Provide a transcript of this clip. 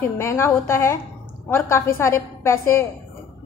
महंगा होता है और काफ़ी सारे पैसे।